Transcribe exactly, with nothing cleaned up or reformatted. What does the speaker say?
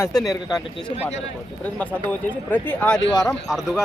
అయితే నేరుగా కాంటాక్ట్ చేసి మాట్లాడుకోవచ్చు. ఫ్రెండ్స్, మరి సంత వచ్చేసి ప్రతి ఆదివారం అరుదుగా.